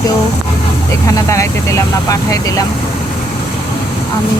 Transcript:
কেউ এখানে দাঁড়াইতে দিলাম না, পাঠাই দিলাম। আমি।